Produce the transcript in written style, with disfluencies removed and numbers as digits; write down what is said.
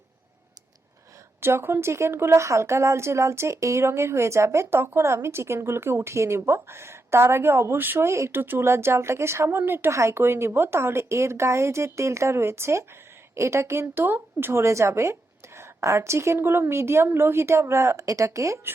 যখন চিকেনগুলো হালকা লালচে লালচে এই রঙের হয়ে যাবে তখন আমি চিকেনগুলোকে উঠিয়ে নিব। তার আগে অবশ্যই একটু চুলার জালটাকে সামান্য একটু হাই করে নিব, তাহলে এর গায়ে যে তেলটা রয়েছে এটা কিন্তু ঝরে যাবে। আর চিকেনগুলো মিডিয়াম লো হিটে আমরা এটাকে